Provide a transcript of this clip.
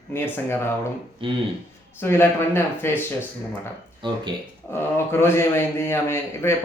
నీరసంగా రావడం. సో ఇలాంటివన్నీ ఆమె ఫేస్ చేస్తుంది అనమాట. ఓకే. ఒకరోజు ఏమైంది, ఆమె.